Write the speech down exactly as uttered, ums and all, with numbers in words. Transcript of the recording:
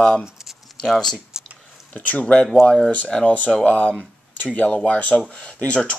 Um, you know, obviously the two red wires and also um, two yellow wires. So these are